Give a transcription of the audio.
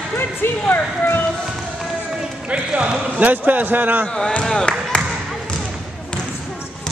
Good teamwork, girls. Great job. Nice pass, Hannah. Hannah.